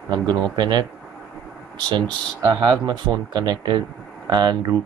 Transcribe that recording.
I'm gonna open it. Since I have my phone connected and root.